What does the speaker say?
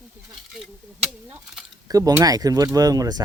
คือบ่ง่ายขึ้นเวิร์ดเวิงว่าซะ